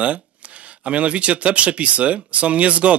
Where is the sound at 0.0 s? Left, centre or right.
Right.